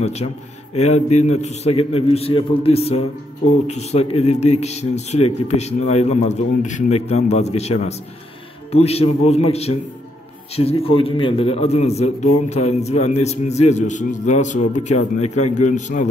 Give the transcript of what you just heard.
Anlatacağım. Eğer birine tutsak etme büyüsü yapıldıysa o tutsak edildiği kişinin sürekli peşinden ayrılamaz ve onu düşünmekten vazgeçemez. Bu işlemi bozmak için çizgi koyduğum yerlere adınızı, doğum tarihinizi ve anne isminizi yazıyorsunuz. Daha sonra bu kağıdın ekran görüntüsünü alıp